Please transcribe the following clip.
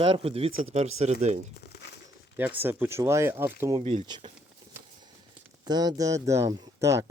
Зверху дивіться тепер всередині, як себе почуває автомобільчик. Та-да-да. Так.